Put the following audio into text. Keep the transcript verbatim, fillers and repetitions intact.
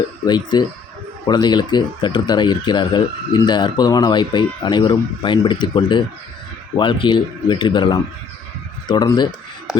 வைத்து குழந்தைகளுக்கு கற்றுத்தர இருக்கிறார்கள். இந்த அற்புதமான வாய்ப்பை அனைவரும் பயன்படுத்தி கொண்டு வாழ்க்கையில் வெற்றி பெறலாம். தொடர்ந்து.